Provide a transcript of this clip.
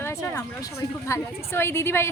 আছো আর আমরাও সবাই খুব ভালো আছি। সো এই দিদিভাই।